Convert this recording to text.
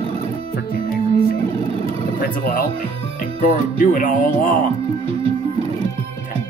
Forget everything. The principal helped me, and Goro knew it all along. That